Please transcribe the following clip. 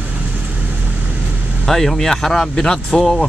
هايهم يا حرام بنظفوا.